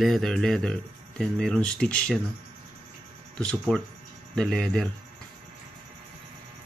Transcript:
Leather, leather. Then mayroon stitch yan, no? To support the leather.